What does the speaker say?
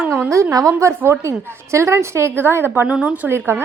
வந்து November 14 children's டேக்கு தான் இதை பண்ணணும்னு சொல்லியிருக்காங்க.